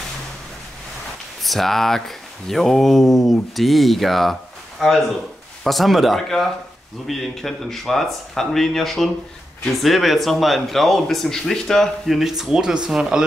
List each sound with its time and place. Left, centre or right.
1.4 s speech: centre
12.2 s speech: centre